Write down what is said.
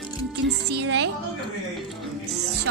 You can see there.